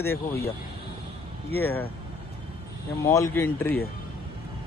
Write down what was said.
देखो भैया, ये है, ये मॉल की एंट्री है।